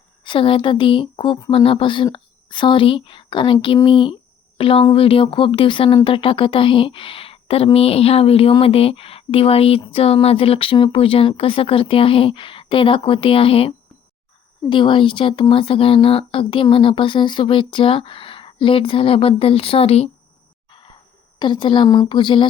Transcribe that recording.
सगळ्यात आधी खूप मनापासून सॉरी, कारण की मी लाँग व्हिडिओ खूप दिवसानंतर टाकत आहे. तर मी ह्या व्हिडिओमध्ये दिवाळीचं माझं लक्ष्मीपूजन कसं करते आहे ते दाखवते आहे. दिवाळीच्या तुम्हा सगळ्यांना अगदी मनापासून शुभेच्छा. लेट झाल्याबद्दल सॉरी. तर चला मग पूजेला.